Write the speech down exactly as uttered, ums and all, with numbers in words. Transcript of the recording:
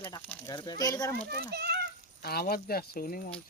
तेल गरम होतं ना. आवाज जास्त नाही मावशी.